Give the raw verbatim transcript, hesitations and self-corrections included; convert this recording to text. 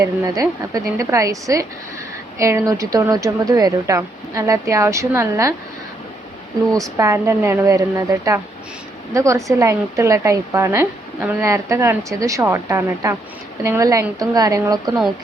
വരുന്നത്. അപ്പോൾ ഇതിന്റെ പ്രൈസ് എഴുന്നൂറ്റി തൊണ്ണൂറ്റൊമ്പത് വരും കേട്ടോ. നല്ല അത്യാവശ്യം നല്ല ലൂസ് പാൻറ് തന്നെയാണ് വരുന്നത് കേട്ടോ. ഇത് കുറച്ച് ലെങ്ത് ഉള്ള ടൈപ്പാണ്. നമ്മൾ നേരത്തെ കാണിച്ചത് ഷോർട്ടാണ് കേട്ടോ. അപ്പോൾ നിങ്ങൾ ലെങ്ത്തും കാര്യങ്ങളൊക്കെ നോക്കി.